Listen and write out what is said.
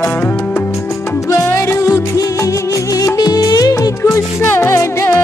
Baru kini ku sadari.